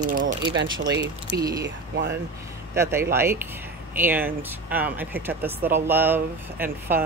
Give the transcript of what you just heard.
Will eventually be one that they like. And I picked up this little love and fun.